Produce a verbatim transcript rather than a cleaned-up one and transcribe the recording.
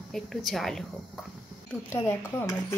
একটু জাল হোক। দুধটা দেখো আমার।